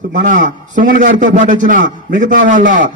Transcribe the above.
మన సుమన్ గారితో పాటు వచ్చిన మిగతా వాళ్ళ.